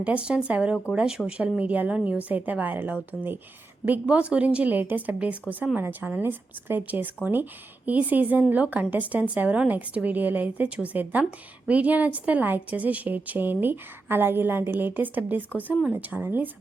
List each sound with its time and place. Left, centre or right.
0.0 s a woman's voice: centre